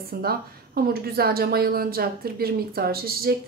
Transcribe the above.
Hamur güzelce mayalanacaktır. Bir miktar şişecektir.